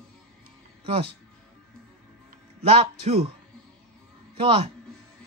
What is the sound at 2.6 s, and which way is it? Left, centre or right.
Speech, centre.